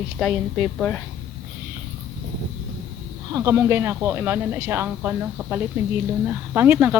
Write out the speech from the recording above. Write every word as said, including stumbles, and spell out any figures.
Cayenne pepper. Ang kamunggay nako, mao na na siya ang kano kapalit ng gilo na. Pangit ng.